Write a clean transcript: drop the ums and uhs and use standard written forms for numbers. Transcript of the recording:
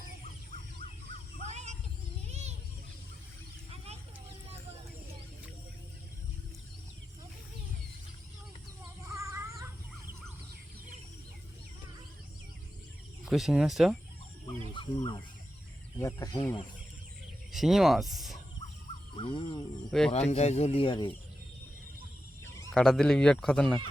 কই শিঙি মাছটা? শিঙি মাছ, এই একটা শিঙি মাছ। শিঙি মাছ। ওই একটা। পরান যায় জ্বলিয়া রে। কাটা দিলে বিরাট খতরনাক।